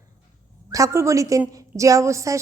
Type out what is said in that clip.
ঠাকুর বলিতেন, যে অবস্থায়।